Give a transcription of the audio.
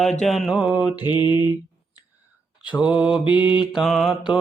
જનોથી શોભિતા.